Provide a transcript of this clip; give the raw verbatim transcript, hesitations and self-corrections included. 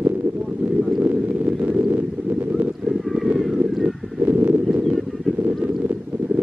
Four hundred five hundred.